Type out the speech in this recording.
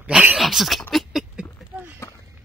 I'm just kidding.